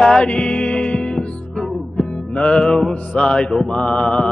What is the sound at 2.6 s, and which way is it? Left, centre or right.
Music, centre.